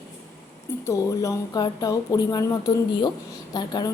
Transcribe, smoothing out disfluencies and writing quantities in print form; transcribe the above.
তো লঙ্কাটাও পরিমাণ মতন দিও, তার কারণ।